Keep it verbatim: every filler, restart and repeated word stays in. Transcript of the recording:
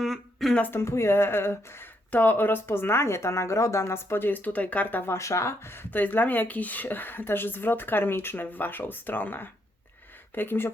Następuje to rozpoznanie, ta nagroda, na spodzie jest tutaj karta wasza, to jest dla mnie jakiś też zwrot karmiczny w waszą stronę. W jakimś